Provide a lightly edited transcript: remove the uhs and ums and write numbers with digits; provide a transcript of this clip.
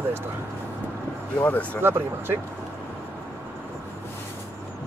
Destra. Prima a destra? La prima, sì.